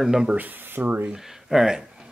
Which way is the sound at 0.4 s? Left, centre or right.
Right.